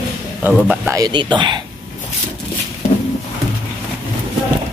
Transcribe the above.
Bababa tayo dito.